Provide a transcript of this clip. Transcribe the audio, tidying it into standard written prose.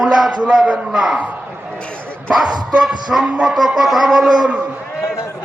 মূলা ঝুলাবেন না, বাস্তব সম্মত কথা বলুন।